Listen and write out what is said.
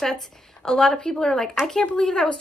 That's a lot of people are like, I can't believe that was